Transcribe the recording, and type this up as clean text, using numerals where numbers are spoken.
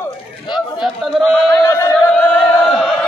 सतगुरु।